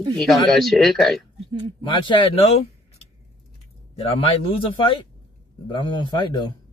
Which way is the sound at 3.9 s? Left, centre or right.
Left.